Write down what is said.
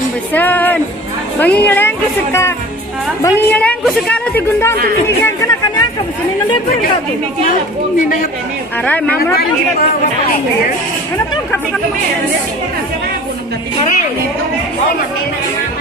Besen. Bangingilen ku seka. Bangingilen ku seka na tig ku endaw tu minigan kena kanya ka besen ina leper ka tu. Aray, mama. Ano tu katakan?